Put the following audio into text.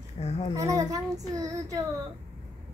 然后呢？还有那个汤匙就。